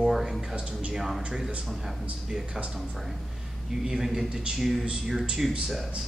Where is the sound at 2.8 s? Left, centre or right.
Centre.